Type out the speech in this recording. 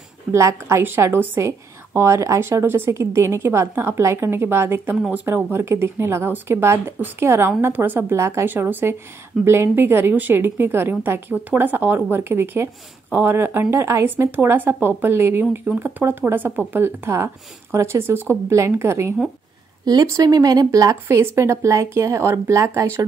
Black eye shadow से। और eye shadow जैसे कि देने के बाद ना, अप्लाई करने के बाद एकदम नोज़ मेरा उभर के दिखने लगा। उसके बाद उसके अराउंड ना थोड़ा सा black eye shadow से ब्लेंड भी कर रही हूँ, शेडिंग भी कर रही हूँ ताकि वो थोड़ा सा और उभर के दिखे। और अंडर आइज में थोड़ा सा पर्पल ले रही हूँ क्योंकि उनका थोड़ा थोड़ा सा पर्पल था और अच्छे से उसको ब्लेंड कर रही हूँ। लिप्स में भी मैंने black face paint apply किया है और black eye shadow.